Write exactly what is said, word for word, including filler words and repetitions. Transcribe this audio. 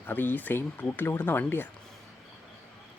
അത് ഈ സെയിം റൂട്ടിലോടുന്ന വണ്ടിയാണ്.